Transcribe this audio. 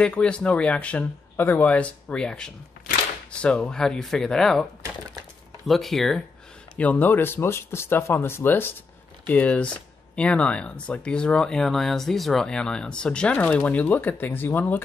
Aqueous, no reaction, otherwise reaction. So how do you figure that out? Look here. You'll notice most of the stuff on this list is anions. Like these are all anions, these are all anions. So generally when you look at things, you want to look